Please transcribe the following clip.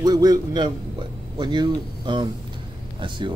No, when you, I see.